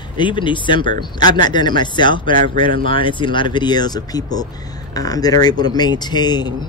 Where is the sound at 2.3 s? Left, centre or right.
Right.